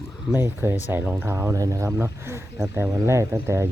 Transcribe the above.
ไม่เคยใส่รองเท้าเลยนะครับเนาะตั้งแต่วันแรกตั้งแต่